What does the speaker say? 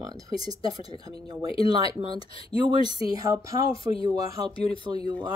Which is definitely coming your way. Enlightenment. You will see how powerful you are, how beautiful you are.